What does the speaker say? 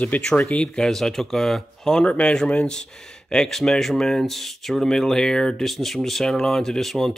A bit tricky because I took 100 measurements, X measurements through the middle here, distance from the center line to this one.